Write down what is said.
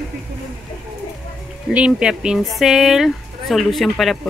Limpia pincel, solución para